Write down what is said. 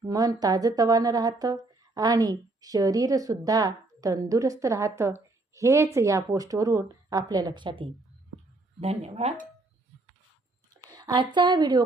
मन ताजंतवानं राहतं आणि शरीरसुद्धा तंदुरुस्त राहतं. हेच या पोस्टवरून आपल्या लक्षात येईल. धन्यवाद. आजचा व्हिडिओ.